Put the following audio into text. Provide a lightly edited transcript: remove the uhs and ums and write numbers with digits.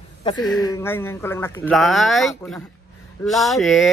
Kasi ngayon ko lang nakikita yung mukha Like, ko na. Like, share.